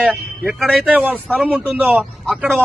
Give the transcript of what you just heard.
ఎక్కడైతే వాళ్ళ స్థలం ఉంటుందో అక్కడ.